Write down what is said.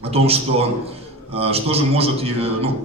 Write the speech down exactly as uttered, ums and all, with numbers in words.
О том, что, что же может, ну,